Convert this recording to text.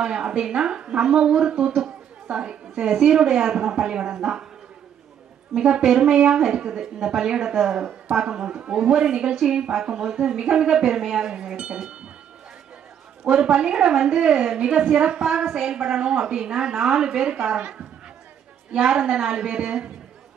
அப்படின்னா நம்ம ஊர் சீருடையார்புரம் பள்ளிக்கூடம் தான். மிக பெருமையாக இருக்குது இந்த பள்ளிக்கூடத்தை பார்க்கும்போது. ஒவ்வொரு நிகழ்ச்சியையும் பார்க்கும்போது மிக மிக பெருமையாக இருக்குது. ஒரு பள்ளிக்கூடம் வந்து மிக சிறப்பாக செயல்படணும் அப்படின்னா 4 பேர் காரணம். யார் அந்த 4 பேர்?